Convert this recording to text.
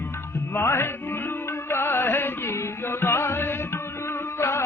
Waheguru Waheguru Waheguru.